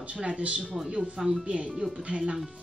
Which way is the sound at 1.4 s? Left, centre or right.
Right.